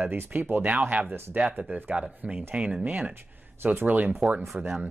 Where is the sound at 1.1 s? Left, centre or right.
Right.